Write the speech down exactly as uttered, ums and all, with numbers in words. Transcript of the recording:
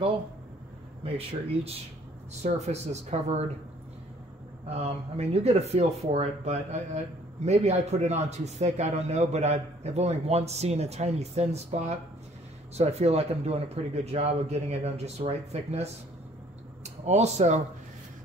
Make sure each surface is covered. Um, I mean, you get a feel for it, but I, I, maybe I put it on too thick, I don't know, but I have only once seen a tiny thin spot, so I feel like I'm doing a pretty good job of getting it on just the right thickness. Also,